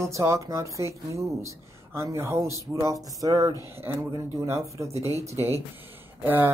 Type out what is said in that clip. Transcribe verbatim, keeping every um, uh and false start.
Talk, not fake news. I'm your host, Rudolph the Third, and we're going to do an outfit of the day today. Uh,